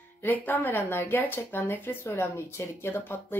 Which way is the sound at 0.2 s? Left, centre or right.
Left.